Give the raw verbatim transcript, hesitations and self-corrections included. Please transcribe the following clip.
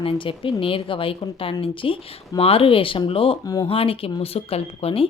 అని చెప్పి నేరుగా వైకుంఠాన్ని నుంచి మారు వేషంలో మొహానికి ముసుగు కలుపుకొని.